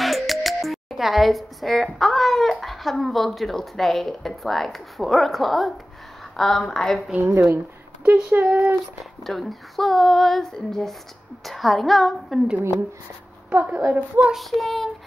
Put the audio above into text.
Hey guys, so I haven't vlogged at all today. It's like 4 o'clock. I've been doing dishes, doing floors, and just tidying up and doing a bucket load of washing.